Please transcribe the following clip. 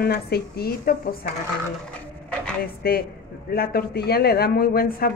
Aceitito, pues háganlo. La tortilla le da muy buen sabor.